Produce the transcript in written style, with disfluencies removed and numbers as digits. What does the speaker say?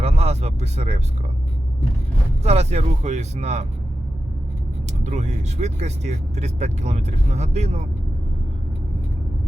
Назва Писаревського. Зараз я рухаюсь на другій швидкості 35 км на годину.